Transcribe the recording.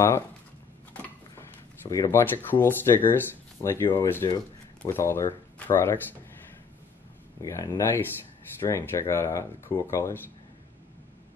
Out. So we get a bunch of cool stickers, like you always do with all their products. We got a nice string. Check that out. Cool colors.